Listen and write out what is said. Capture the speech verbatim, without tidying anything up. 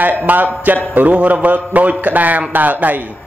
បើកចិត្តរស់រវើកដូចក្តាមដើរដី។